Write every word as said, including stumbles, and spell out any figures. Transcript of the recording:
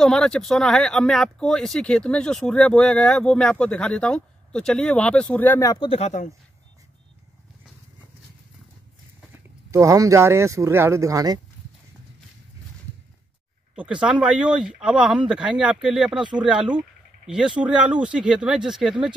तो हमारा चिप्सोना है। अब मैं आपको इसी खेत में जो सूर्य बोया गया है वो मैं आपको दिखा देता हूँ। तो चलिए वहाँ पे सूर्य मैं आपको दिखाता हूँ। तो हम जा रहे हैं सूर्य आलू दिखाने। तो किसान भाइयों, अब हम दिखाएंगे आपके लिए अपना सूर्य आलू। ये सूर्य आलू उसी खेत में जिस खेत में।